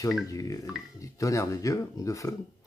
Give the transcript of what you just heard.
Du tonnerre de Dieu, de feu.